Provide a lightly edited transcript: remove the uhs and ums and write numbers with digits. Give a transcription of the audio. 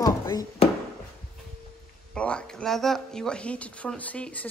Got the black leather. You've got heated front seats.